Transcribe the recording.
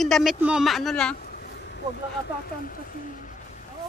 Yung damit mo, maano lang. Huwag lang apakan kasi.